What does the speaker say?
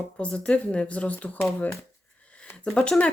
Pozytywny, wzrost duchowy. Zobaczymy, jak